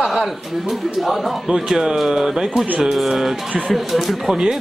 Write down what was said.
Donc, bah écoute, tu fus le premier.